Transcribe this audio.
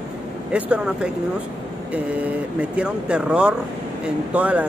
Esto era una fake news, metieron terror en toda la